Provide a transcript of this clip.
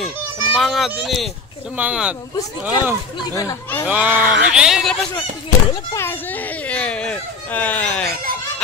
Semangat ini, semangat. Ini gimana? Lepas, lepas.